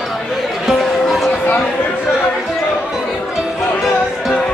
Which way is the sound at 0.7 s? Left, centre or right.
Centre.